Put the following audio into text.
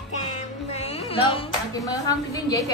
លោកឲ្យគេមើលហងគេនិយាយ។